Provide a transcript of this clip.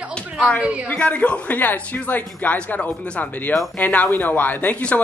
Open it on video. All right, we got to go. Yeah, she was like, you guys got to open this on video, and now we know why. Thank you so much.